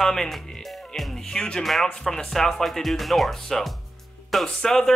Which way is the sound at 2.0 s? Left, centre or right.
Centre.